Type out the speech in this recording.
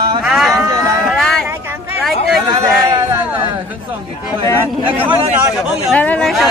来来，各位来来来，分送给各位，来，赶快来拿，小朋友。来来来，小。